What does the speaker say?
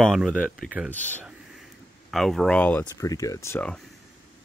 On with it because overall it's pretty good. So.